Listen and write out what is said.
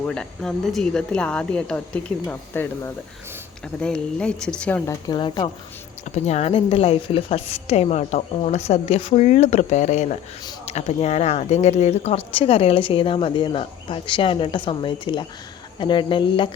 ഇടാൻ. നന്ദ ജീവിതത്തിൽ ആദ്യമായിട്ട് ഒറ്റയ്ക്കിരുന്ന് അത്തം ഇടുന്നത്. അപ്പോൾ ഇതെല്ലാം ഇച്ചിരിച്ചേ ഉണ്ടാക്കിയുള്ളൂ കേട്ടോ. അപ്പോൾ ഞാൻ എന്റെ ലൈഫിൽ ഫസ്റ്റ് ടൈമാട്ടോ ഓണസദ്യ ഫുള്ള് പ്രിപ്പയർ ചെയ്യുന്നത്. അപ്പം ഞാൻ ആദ്യം കരുതിയത് കുറച്ച് കറികൾ ചെയ്താൽ മതിയെന്നാണ്. പക്ഷേ അനുവേട്ടൻ സമ്മതിച്ചില്ല. അനുവേട്ടൻ എല്ലാ